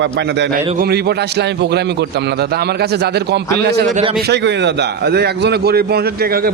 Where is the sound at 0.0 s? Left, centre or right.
Right.